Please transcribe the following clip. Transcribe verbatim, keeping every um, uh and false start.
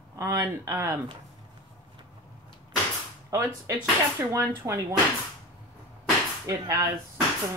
On, um, oh, it's, it's chapter one twenty-one. It has some